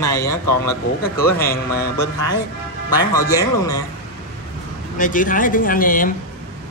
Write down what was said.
Này á, còn là của cái cửa hàng mà bên Thái bán họ dán luôn nè. Này chữ Thái tiếng Anh nha em.